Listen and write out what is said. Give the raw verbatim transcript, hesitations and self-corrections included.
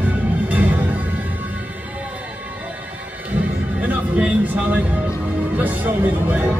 Enough games, Sonic. Just show me the way.